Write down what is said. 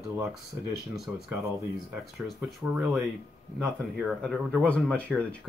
Deluxe edition, so it's got all these extras, which were really nothing here. There wasn't much here that you